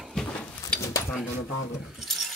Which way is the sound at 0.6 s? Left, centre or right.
Left.